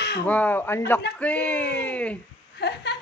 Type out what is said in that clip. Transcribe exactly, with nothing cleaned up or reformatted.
Wow, ang laki!